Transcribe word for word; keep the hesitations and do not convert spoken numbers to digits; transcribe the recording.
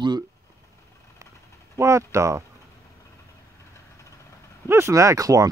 What the? Listen to that clunk.